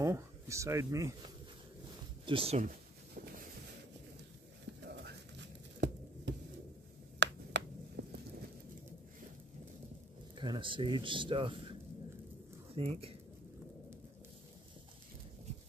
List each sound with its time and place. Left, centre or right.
0.0 s speech: centre
2.2 s speech: right
4.8 s a sound: right
10.3 s speech: centre
12.7 s speech: right